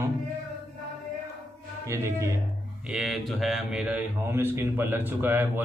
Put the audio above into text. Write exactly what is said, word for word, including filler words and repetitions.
ये देखिए, ये जो है मेरे होम स्क्रीन पर लग चुका है।